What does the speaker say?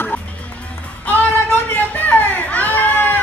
อรนุชเดียเต้